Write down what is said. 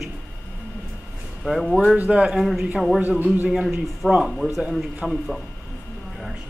Right? Where's that energy coming? Where's it losing energy from? Where's that energy coming from? Reaction.